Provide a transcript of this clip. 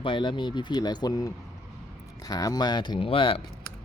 ไปแล้วมีพี่ๆหลายคน ถามมาถึงว่า